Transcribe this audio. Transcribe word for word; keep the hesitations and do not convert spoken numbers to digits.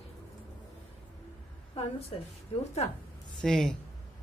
Ah, no sé. ¿Te gusta? Sí.